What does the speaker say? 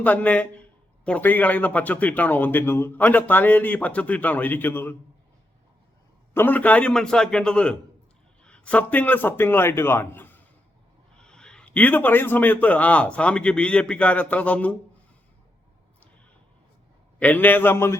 തന്നെ പുറത്തേക്ക് കളയുന്ന പച്ചത്തിട്ടാണോ അവൻ തിന്നുന്നത്? അവന്റെ തലയിൽ ഈ പച്ചത്തിട്ടാണോ ഇരിക്കുന്നത്? നമ്മൾ കാര്യം മനസ്സിലാക്കേണ്ടത് സത്യങ്ങളെ സത്യങ്ങളായിട്ട് കാണണം. ഇത് പറയുന്ന സമയത്ത് ആ സ്വാമിക്ക് BJPക്കാരെത്ര തന്നു? എന്നെ സംബന്ധിച്ച്.